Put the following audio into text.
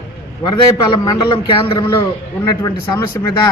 వరదయ్యపాలెం మండలం కేంద్రంలో ఉన్నటువంటి సమస్య మీద.